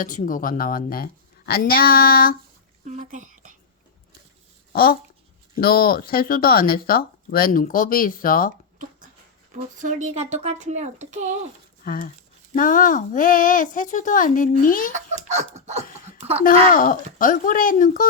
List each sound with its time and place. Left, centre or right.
0.0 s speech: left
2.8 s speech: right
4.7 s speech: left
9.6 s speech: right
11.8 s speech: left
14.9 s speech: right
16.1 s a sound: right
16.7 s speech: left